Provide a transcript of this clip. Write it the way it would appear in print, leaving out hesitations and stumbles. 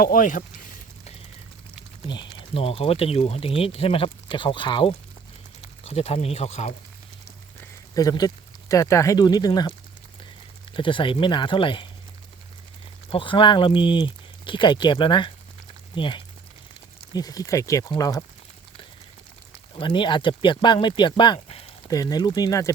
อ้อยครับ นี่หน่อเขาก็จะอยู่อย่างนี้ใช่ไหมครับ จะขาวๆเขาจะทำอย่างนี้ขาวๆเดี๋ยวผมจะให้ดูนิดนึงนะครับ เราจะใส่ไม่หนาเท่าไหร่ เพราะข้างล่างเรามีขี้ไก่เก็บแล้วนะ นี่ไง นี่คือขี้ไก่เก็บของเราครับ วันนี้อาจจะเปียกบ้างไม่เปียกบ้าง แต่ในรูปนี้น่าจะ